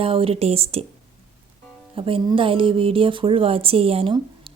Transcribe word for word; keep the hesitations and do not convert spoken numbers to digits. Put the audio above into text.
ആ ഒരു ടേസ്റ്റ്. അപ്പോൾ എന്തായാലും ഈ video full watch ചെയ്യാനും.